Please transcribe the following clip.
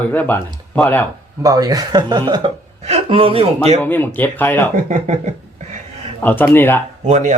อีกแล้วบ้านนี่พอแล้ว เบาอีก มันมีหมองเก็บ มันบ่มีหมองเก็บไข่แล้ว เอาซ้ำนี่ละ งวดนี้